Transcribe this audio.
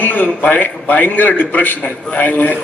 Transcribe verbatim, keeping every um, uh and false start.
ഭയ- ഭയങ്കര ഡിപ്രഷനായിരുന്നു.